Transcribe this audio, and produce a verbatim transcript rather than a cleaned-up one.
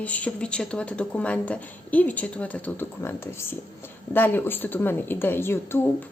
Щоб відчитувати документи, і відчитувати тут документи всі. Далі ось тут у мене іде YouTube.